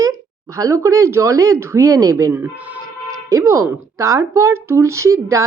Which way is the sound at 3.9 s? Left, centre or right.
Right.